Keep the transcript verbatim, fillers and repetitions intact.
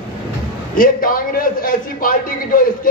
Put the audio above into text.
ये कांग्रेस ऐसी पार्टी की जो इसके।